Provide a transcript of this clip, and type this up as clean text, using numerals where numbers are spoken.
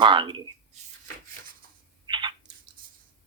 มาอยู่เด้